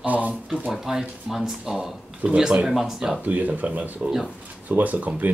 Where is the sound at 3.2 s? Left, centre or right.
Right.